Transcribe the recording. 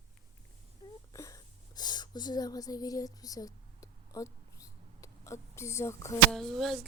Uzun zamandır video atmayacak. Atmayacak karar verdim.